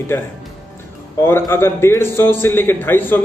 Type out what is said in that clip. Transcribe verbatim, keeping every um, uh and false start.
है। और अगर डेढ़ सौ से लेकर ढाई सौ।